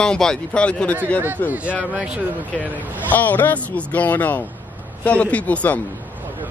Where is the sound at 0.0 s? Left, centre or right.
Centre.